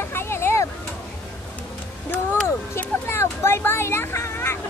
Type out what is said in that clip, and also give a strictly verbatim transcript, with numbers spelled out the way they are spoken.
นะคะอย่าลืม ดูคลิปพวกเราบ่อยๆนะคะ